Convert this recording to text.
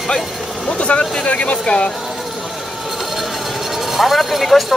はい、もっと下がっていただけますか。まもなくみこし。